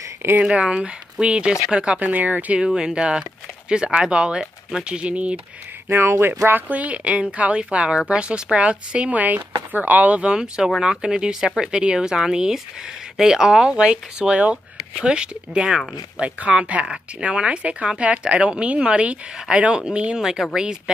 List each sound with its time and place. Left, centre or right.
0.2 s speech: right
0.6 s speech: right
2.0 s speech: right
2.7 s speech: centre
4.4 s speech: centre
4.8 s speech: right
5.9 s speech: right
6.7 s speech: right
10.3 s speech: centre
16.8 s speech: right
20.2 s speech: centre